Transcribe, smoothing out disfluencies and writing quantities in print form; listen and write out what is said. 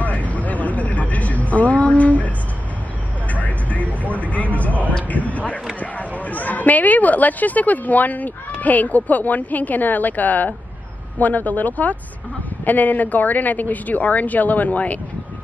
Maybe let's just stick with one pink. We'll put one pink in one of the little pots. And then in the garden, I think we should do orange, yellow, and white.